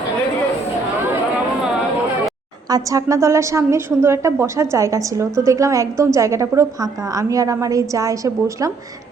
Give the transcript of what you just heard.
আর ছাকনাতলার সামনে সুন্দর একটা বসার জায়গা ছিল, তো দেখলাম একদম জায়গাটা পুরো ফাঁকা। আমি আর আমার এই যা এসে বসলাম।